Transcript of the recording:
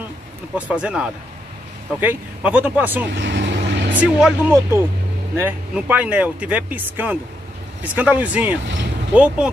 Não posso fazer nada, tá ok? Mas voltando para o assunto. Se o óleo do motor, né, no painel tiver piscando, piscando a luzinha, ou o